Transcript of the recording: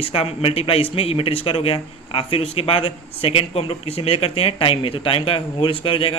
इसका मल्टीप्लाई इसमें, ई metre square हो गया। फिर उसके बाद सेकंड को हम लोग किसे मेजर करते हैं, टाइम में, तो टाइम का होल स्क्वायर हो जाएगा।